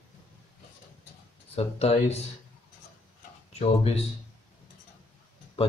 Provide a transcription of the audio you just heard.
27, 24।